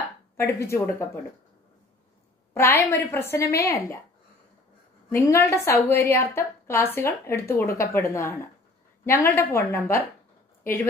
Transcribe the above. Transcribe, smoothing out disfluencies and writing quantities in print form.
പഠിപ്പിച്ചു കൊടുക്കപ്പെടും. പ്രായം ഒരു പ്രശ്നമേ അല്ല. നിങ്ങളുടെ സൗകര്യാർത്ഥം ക്ലാസ്സുകൾ എടുത്തു കൊടുക്കപ്പെടുന്നതാണ്. ഞങ്ങളുടെ ഫോൺ നമ്പർ.